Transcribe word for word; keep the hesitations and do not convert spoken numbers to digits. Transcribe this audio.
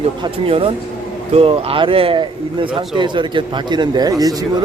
파충류는 그 아래 있는 그렇죠. 상태에서 이렇게 바뀌는데 이 맞습니다. 친구는.